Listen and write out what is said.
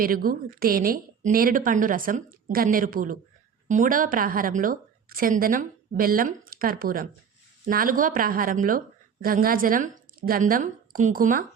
పెరుగు, తేనె, నేరేడు పండు రసం, గన్నేరు పూలు. మూడవ ప్రాహారంలో చందనం, బెల్లం, కర్పూరం. నాలుగవ ప్రాహారంలో గంగాజలం, గంధం, కుంకుమ.